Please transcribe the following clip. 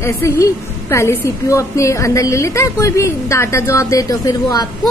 ऐसे ही पहले सीपीयू अपने अंदर ले लेता है कोई भी डाटा जो आप देते हो, फिर वो आपको।